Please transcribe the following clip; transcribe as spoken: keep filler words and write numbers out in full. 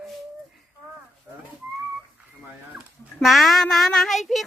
มามามาให้พี่